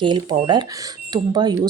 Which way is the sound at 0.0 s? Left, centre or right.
Centre.